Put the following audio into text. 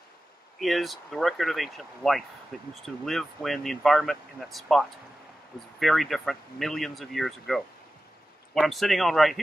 Is the record of ancient life that used to live when the environment in that spot was very different millions of years ago. What I'm sitting on right here.